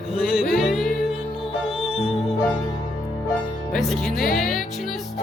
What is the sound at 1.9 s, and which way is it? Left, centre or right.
Music, left.